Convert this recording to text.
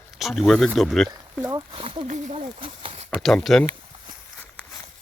Czyli łebek dobry. No, a to gdzieś daleko. A tamten?